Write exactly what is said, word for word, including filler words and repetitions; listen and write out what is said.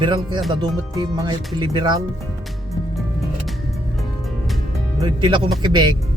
Liberal kaya dadumot ti mga ti liberal. No tila ko makibek.